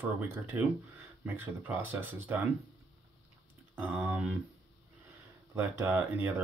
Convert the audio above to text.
For a week or two, make sure the process is done. Let any other